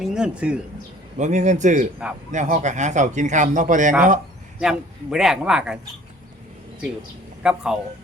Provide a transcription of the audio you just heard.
มีเงินซื้อ บ่มีเงินซื้อ ครับ แนวเฮาก็หาเช้ากินค่ำเนาะพ่อแดงเนาะ ยามมื้อแรกมาก็ซื้อกับเขาว